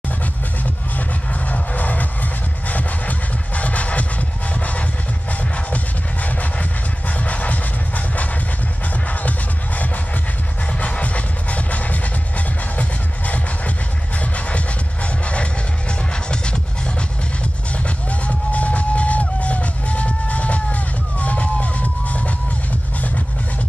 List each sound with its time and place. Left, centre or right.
1.5 s music: left
6.2 s music: left
10.8 s music: left
17.8 s music: left